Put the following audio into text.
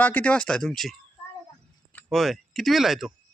किती वाजता आहे तुमची? होय, किती वेळ आहे तो?